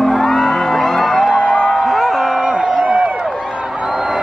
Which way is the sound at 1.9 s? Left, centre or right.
Centre.